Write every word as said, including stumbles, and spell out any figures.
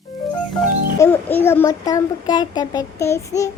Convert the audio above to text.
ఇక మొత్తం కేట పెట్టేసి.